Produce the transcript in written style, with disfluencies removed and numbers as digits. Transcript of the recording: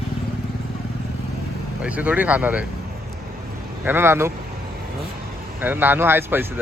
पैसे थोडी खाणार आहे. है ना नानू? है ना नानू आहेच पैसे.